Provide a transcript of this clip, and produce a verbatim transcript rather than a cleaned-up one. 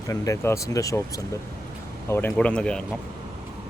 Rent കാർസിന്റെ shops ഉണ്ട്, അവിടെയും കൂടെ ഒന്ന് കയറണം.